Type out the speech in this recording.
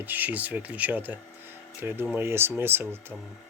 6 виключати. То я думаю, є смисл там.